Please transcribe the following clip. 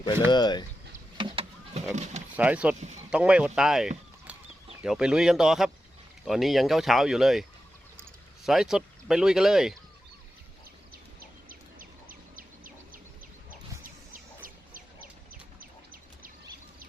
ไปเลย ครับสายสดต้องไม่อดตาย เดี๋ยวไปลุยกันต่อครับ ตอนนี้ยังเช้าๆอยู่เลย สายสดไปลุยกันเลย